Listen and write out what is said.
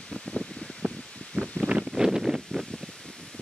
(no speech)